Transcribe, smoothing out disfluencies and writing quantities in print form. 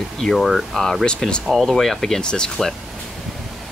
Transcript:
Your wrist pin is all the way up against this clip.